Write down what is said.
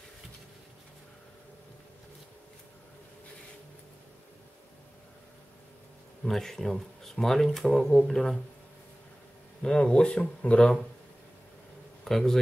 Начнем с маленького воблера. Да, 8 грамм, как